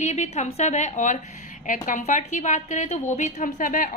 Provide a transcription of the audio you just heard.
लिए भी थम्सअप है और कंफर्ट की बात करें तो वो भी थम्सअप है।